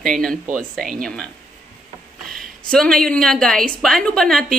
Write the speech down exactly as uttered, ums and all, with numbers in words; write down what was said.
Afternoon po sa inyo, ma'am. So ngayon nga guys, paano ba natin